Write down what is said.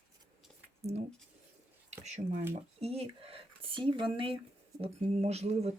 Ну, що маємо? І ці вони, от, можливо,